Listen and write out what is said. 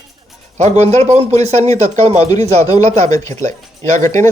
हा गोंधळ पाहून पोलिसांनी तत्काळ माधुरी जाधवला ताब्यात घेतलाय. या घटनेने.